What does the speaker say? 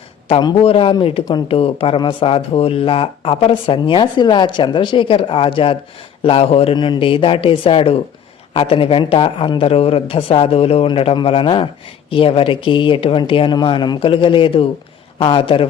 తంబూరా మీటుకుంటూ పరమ సాధువుల్లా అపర సన్యాసిలా చంద్రశేఖర్ ఆజాద్ లాహోరు నుండి దాటేశాడు. అతని వెంట అందరూ వృద్ధ సాధువులు ఉండటం వలన ఎవరికీ ఎటువంటి అనుమానం కలుగలేదు. ఆ తరువాత.